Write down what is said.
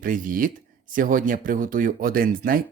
Привіт! Сьогодні я приготую один з